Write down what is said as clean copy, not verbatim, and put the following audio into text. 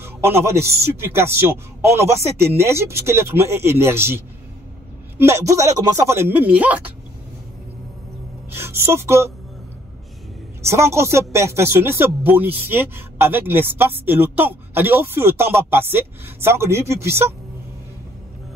On envoie des supplications, on envoie cette énergie puisque l'être humain est énergie. Mais vous allez commencer à faire les mêmes miracles. Sauf que ça va encore se perfectionner, se bonifier avec l'espace et le temps. C'est-à-dire, au fur et le temps va passer, ça va encore devenir plus puissant.